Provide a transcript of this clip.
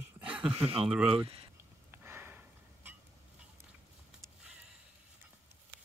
On the road.